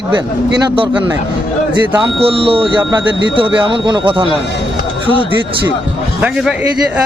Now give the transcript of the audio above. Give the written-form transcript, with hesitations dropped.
দেখবেন, কেনার দরকার নাই। যে দাম করলো যে আপনাদের নিতে হবে এমন কোনো কথা নয়, শুধু দিচ্ছি। জাহাঙ্গীর ভাই, এই যে।